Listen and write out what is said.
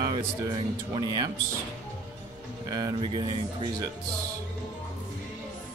Now it's doing 20 amps, and we're going to increase it.